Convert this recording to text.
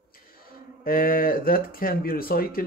That can be recycled.